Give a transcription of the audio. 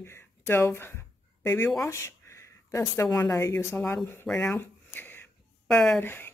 Dove baby wash. That's the one that I use a lot right now. But